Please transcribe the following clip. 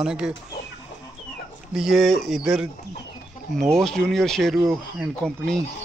के लिए इधर most junior Sheru and company.